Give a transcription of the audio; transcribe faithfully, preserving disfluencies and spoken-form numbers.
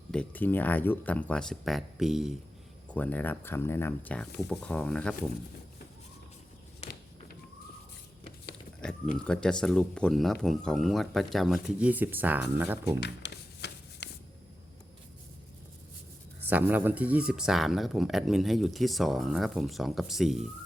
เด็กที่มีอายุต่ำกว่า สิบแปด ปี ควรได้รับคำแนะนำจากผู้ปกครองนะครับผม แอดมินก็จะสรุปผลนะครับผมของงวดประจำวันที่ ยี่สิบสาม นะครับผม สำหรับวันที่ ยี่สิบสาม นะครับผมแอดมินให้อยู่ที่ สอง นะครับผม สอง กับ สี่